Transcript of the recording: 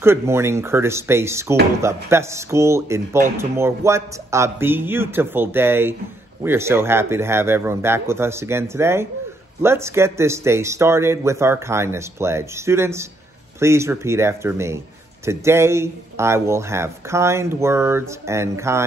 Good morning, Curtis Bay School, the best school in Baltimore. What a beautiful day. We are so happy to have everyone back with us again today. Let's get this day started with our kindness pledge. Students, please repeat after me. Today, I will have kind words and kind